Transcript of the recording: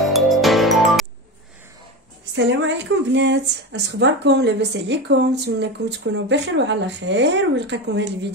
السلام عليكم بنات، اش أخباركم؟ لاباس عليكم؟ نتمنىكم تكونوا بخير وعلى خير ويلقاكم هذا الفيديو.